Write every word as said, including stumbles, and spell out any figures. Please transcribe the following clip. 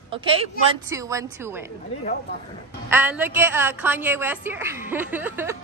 Okay, one, two, one, two, win. I need help. And look at uh, Kanye West here.